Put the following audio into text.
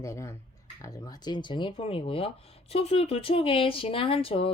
되는 아주 멋진 정일품이고요. 촉수 두 촉에 신화 한 촉.